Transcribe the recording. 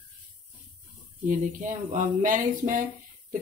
ये देखिए, अब मैंने इसमें।